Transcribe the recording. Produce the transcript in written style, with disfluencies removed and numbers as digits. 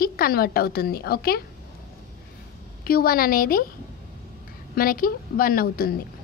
Convert అవుతుంది. Okay, Q1 అనేది మనకి 1 అవుతుంది.